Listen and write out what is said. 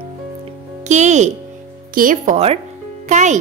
K. K for kite.